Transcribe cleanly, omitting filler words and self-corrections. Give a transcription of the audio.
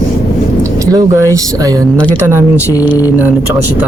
Hello guys, ayun, nakita namin si nanay tsaka si tatay.